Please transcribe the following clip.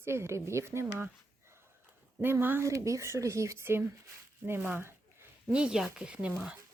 Грибів нема. Нема грибів в Шульгівці. Нема. Ніяких нема.